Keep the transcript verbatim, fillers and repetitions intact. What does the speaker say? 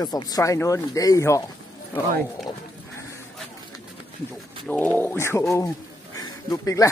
Subscribe non dei ho. Oi. Yo yo yo. Dupik la.